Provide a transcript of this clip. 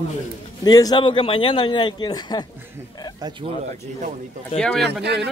Dije el sapo que mañana viene aquí. Está chulo, aquí está bonito. Aquí ya habían venido.